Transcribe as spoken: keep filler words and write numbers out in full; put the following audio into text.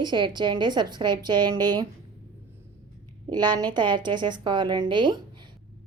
Share చేయండి, subscribe చేయండి. ఇలా అన్నీ తయారు చేసేసుకోవాలండి.